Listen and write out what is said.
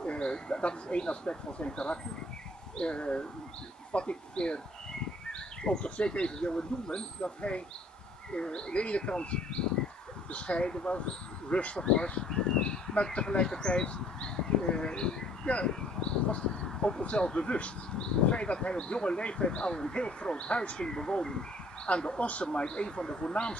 Dat is één aspect van zijn karakter. Wat ik ook nog zeker even wil noemen, dat hij aan de ene kant bescheiden was, rustig was, maar tegelijkertijd, ja, was ook wel zelfbewust. Het feit dat hij op jonge leeftijd al een heel groot huis ging bewonen aan de Ossenmarkt, een van de voornaamste.